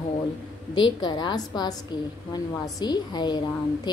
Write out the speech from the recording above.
माहौल देखकर आसपास के वनवासी हैरान थे।